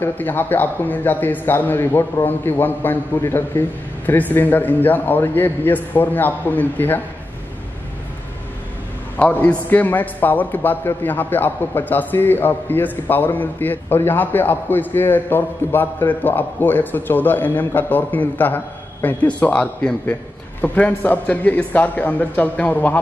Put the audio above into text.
करें तो यहाँ पे आपको मिल जाती है इस कार में रिवोट्रॉन की 1.2 लीटर की 3 सिलेंडर इंजन और ये BS4 में आपको मिलती है। और इसके मैक्स पावर की बात करें तो यहाँ पे आपको 85 PS की पावर मिलती है। और यहाँ पे आपको इसके टॉर्क की बात करें तो आपको 114 Nm का टॉर्क मिलता है 3500 RPM पे। तो फ्रेंड्स अब चलिए इस कार के अंदर चलते हैं और वहाँ।